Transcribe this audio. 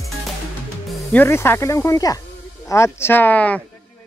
यो recycling खून क्या? अच्छा।